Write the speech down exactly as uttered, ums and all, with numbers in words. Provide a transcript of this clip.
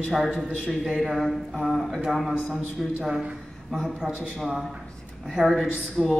Charge of the Sri Veda uh, Agama Samskruta Mahapathashala, a heritage school.